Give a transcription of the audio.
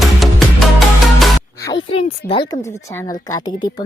Hi friends, welcome to the channel Karthika Deepam.